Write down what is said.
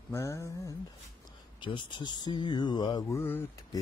Mad. Just to see you I would be.